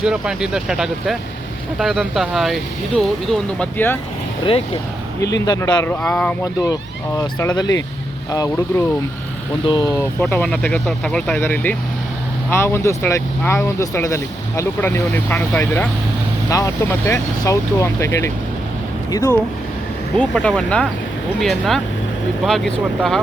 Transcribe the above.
0 ಪಾಯಿಂಟಿಂದ start ಆಗುತ್ತೆ. Start ಆದಂತಹ ಇದು ಒಂದು ಮಧ್ಯ ರೇಖೆ. ಇಲ್ಲಿಂದ ನೋಡಾರು ಆ ಒಂದು ಸ್ಥಳದಲ್ಲಿ ಹುಡುಗರು ಒಂದು ಫೋಟೋವನ್ನು ತಗೊಳ್ತಾ ಇದ್ದಾರೆ ಇಲ್ಲಿ. ಆ ಒಂದು ಸ್ಥಳದಲ್ಲಿ ಅಲ್ಲೂ ಕೂಡ ನೀವು ಕಾಣ್ತಾ ಇದ್ದೀರಾ, ನಾರ್ತು ಮತ್ತು ಸೌತು ಅಂತ ಹೇಳಿ. ಇದು ಭೂಪಟವನ್ನು, ಭೂಮಿಯನ್ನು ವಿಭಾಗಿಸುವಂತಹ.